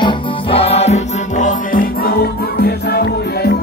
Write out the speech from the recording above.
Stary czy młody, butów nie żałuje.